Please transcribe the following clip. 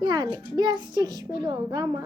Yani biraz çekişmeli oldu ama.